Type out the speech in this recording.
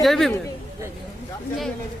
Jai Bhim.